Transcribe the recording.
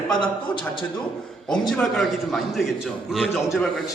발바닥도 자체도 엄지발가락이 좀 많이 힘들겠죠. 물론 이제 엄지발가락.